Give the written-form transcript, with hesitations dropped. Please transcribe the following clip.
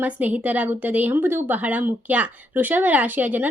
ಸ್ನೇಹಿತರಾಗುತ್ತದೆ ಎಂಬುದು ಬಹಳ ಮುಖ್ಯ. ವೃಷಭ ರಾಶಿಯ ಜನರು.